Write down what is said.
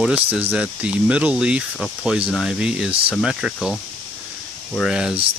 Noticed is that the middle leaf of poison ivy is symmetrical, whereas